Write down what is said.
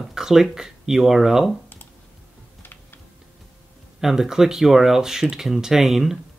Click URL, and the click URL should contain